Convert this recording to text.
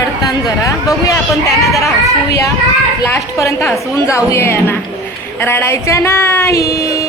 रडतान जरा बघूया आपण त्यांना, जरा हसवूया, लास्टपर्यंत हसवून जाऊया यांना. रडायचं नाही.